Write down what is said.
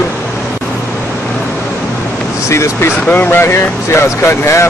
See this piece of boom right here? See how it's cut in half?